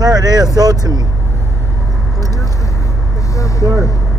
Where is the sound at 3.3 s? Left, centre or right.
Left.